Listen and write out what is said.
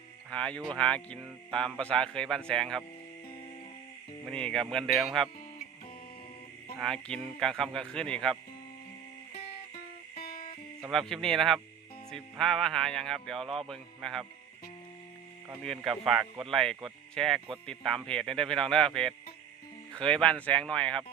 หาอยู่หากินตามภาษาเคยบ้านแสงครับ มื้อนี้ก็เหมือนเดิมครับ หากินกลางค่ำกลางคืนอีกครับ สำหรับคลิปนี้นะครับสิพามาหาอย่างครับ เดี๋ยวรอเบิ่งนะครับ ก่อนอื่นกับฝากกดไลค์กดแชร์กดติดตามเพจได้ด้วยพี่น้องเด้อเพจ เคยบ้านแสงน้อยครับ